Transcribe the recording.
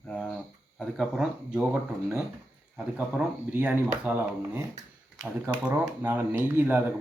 அதுக்கப்புறம் ஜோகட் ஒன்று, அதுக்கப்புறம் பிரியாணி மசாலா ஒன்று, அதுக்கப்புறம் நாங்கள் நெய் இல்லாத.